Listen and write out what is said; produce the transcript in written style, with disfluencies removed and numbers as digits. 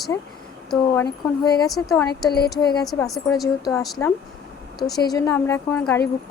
তো অনেকক্ষণ হয়ে গেছে, তো অনেকটা লেট হয়ে গেছে বাসে করে যেহেতু আসলাম, তো সেই জন্য আমরা এখন গাড়ি বুক।